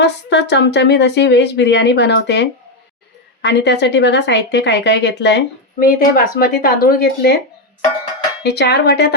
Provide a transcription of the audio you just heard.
मस्त चमचमीत अशी व्हेज बिर्याणी बनवते आणि त्यासाठी बघा साहित्य काय काय घेतलं आहे. मी इथे बासमती तांदूळ घेतले. हे 4 वाट्या.